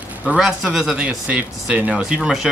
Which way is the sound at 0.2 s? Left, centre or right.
Centre.